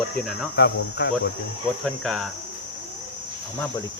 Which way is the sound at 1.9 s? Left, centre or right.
Centre.